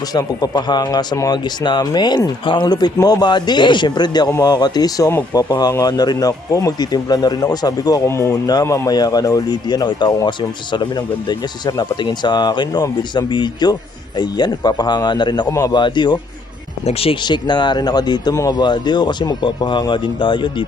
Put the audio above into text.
Ng pagpapahanga sa mga guests namin. Ang lupit mo, buddy! Pero syempre di ako makakatiis, oh. Magpapahanga na rin ako, magtitimpla na rin ako. Sabi ko ako muna, mamaya ka na ulit yan. Nakita ko nga si ma'am sa salamin, ang ganda niya. Si sir napatingin sa akin, no? Ang bilis ng video. Ayan, nagpapahanga na rin ako, mga buddy, oh. Nag-shake-shake na nga rin ako dito, mga buddy, oh, kasi magpapahanga din tayo. Di